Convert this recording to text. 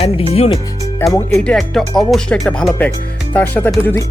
And unique, এবং এইটা একটা অবশ্যই একটা ভালো প্যাক। তার সাথে আপনি যদি